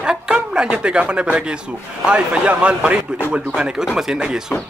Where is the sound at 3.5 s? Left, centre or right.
Centre.